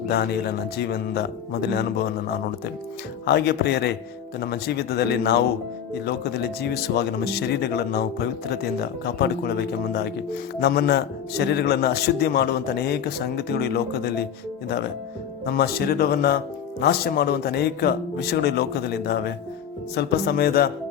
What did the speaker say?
ದಾನಿಯೇಲನ ಜೀವನದ ಮೊದಲನೇ ಅನುಭವವನ್ನು ನಾವು ನೋಡ್ತೇವೆ. ಹಾಗೆ ಪ್ರಿಯರೇ, ನಮ್ಮ ಜೀವಿತದಲ್ಲಿ ನಾವು ಈ ಲೋಕದಲ್ಲಿ ಜೀವಿಸುವಾಗ ನಮ್ಮ ಶರೀರಗಳನ್ನು ನಾವು ಪವಿತ್ರತೆಯಿಂದ ಕಾಪಾಡಿಕೊಳ್ಳಬೇಕೆಂಬುದಾಗಿ. ನಮ್ಮನ್ನು ಶರೀರಗಳನ್ನು ಅಶುದ್ಧಿ ಮಾಡುವಂಥ ಅನೇಕ ಸಂಗತಿಗಳು ಈ ಲೋಕದಲ್ಲಿ ಇದ್ದಾವೆ. ನಮ್ಮ ಶರೀರವನ್ನು ನಾಶ ಮಾಡುವಂಥ ಅನೇಕ ವಿಷಯಗಳು ಈ ಲೋಕದಲ್ಲಿದ್ದಾವೆ. ಸ್ವಲ್ಪ ಸಮಯದ.